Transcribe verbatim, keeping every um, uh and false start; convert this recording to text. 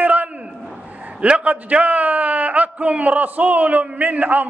Laqad jaakum rasulun min.